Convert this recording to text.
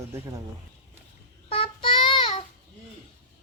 দেখে নেবো। পাপা।